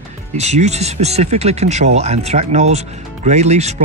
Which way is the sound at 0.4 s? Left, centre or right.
Right.